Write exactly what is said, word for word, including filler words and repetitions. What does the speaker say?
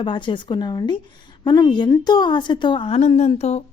బాగా చేసుకున్నామండి. మనం ఎంతో ఆశతో, ఆనందంతో.